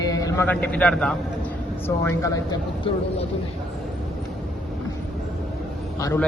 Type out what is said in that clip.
8 ಗಂಟೆ ಪಿದಾರ್ದ. ಸೊ ಎಂಕಲ ಇತ್ತೆ ಪುತ್ತೂರು. ಅರುಲ.